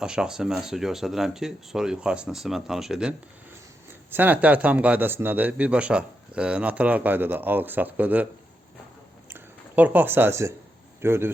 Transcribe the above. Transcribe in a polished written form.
Aşağısını mən sizə göstərirəm ki, sonra yuxarısını sizə mən tanış edim. Sənədlər tam qaydasındadır. Birbaşa notarial qaydada alqı-satqıdır. Torpaq sahəsi gördüyünüz.